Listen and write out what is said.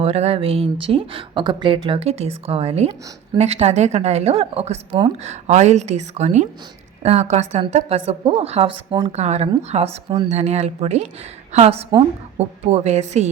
దోరగా వేయించి ఒక ప్లేట్లోకి తీసుకోవాలి. నెక్స్ట్ అదే కడాయిలో ఒక స్పూన్ ఆయిల్ తీసుకొని కాస్తంత పసుపు, హాఫ్ స్పూన్ కారము, హాఫ్ స్పూన్ ధనియాల పొడి, హాఫ్ స్పూన్ ఉప్పు వేసి.